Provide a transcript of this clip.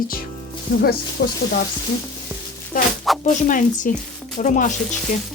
В господарстві. Так, по жменці ромашечки.